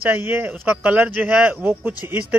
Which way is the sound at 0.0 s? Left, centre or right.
Right.